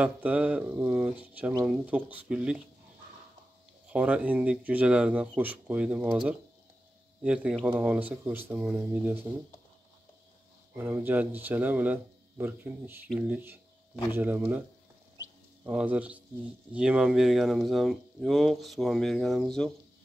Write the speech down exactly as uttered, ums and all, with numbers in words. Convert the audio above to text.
Hafta chamamda to'qqiz kunlik qora endik jo'jalaridan qo'shib qo'ydim hozir. Ertaga xudo xohlasa ko'rsataman uni videosini. Mana bu jajjichalar, bular bir kun, ikki kunlik jo'jalar bular. Hozir yem ham berganimiz ham yo'q, suv ham berganimiz yo'q.